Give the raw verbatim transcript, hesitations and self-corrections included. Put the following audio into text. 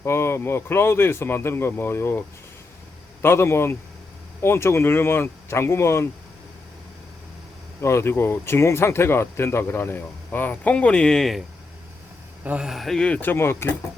어 뭐 클라우드에서 만드는 거 뭐 요 닫으면 on 쪽을 누르면 잠그면 어 그리고 진공 상태가 된다 그러네요. 아, 폰건이 아, 이게 저 뭐.